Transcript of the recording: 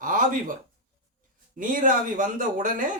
ஆவி வரும். நீராவி வந்த உடனே.